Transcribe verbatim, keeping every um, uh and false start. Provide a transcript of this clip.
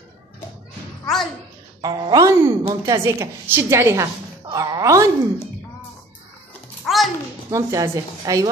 عن. عن. ممتاز، هيك شدي عليها. عن. عن. ممتازة، أيوة.